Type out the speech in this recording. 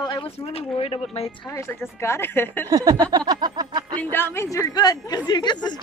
I was really worried about my tires. I just got it. And that means you're good because you can just